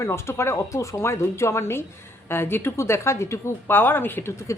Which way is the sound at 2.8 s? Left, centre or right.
Left.